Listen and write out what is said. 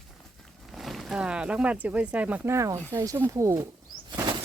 หลังบ้านสิไปใส่หมักนาวใส่ชมพู่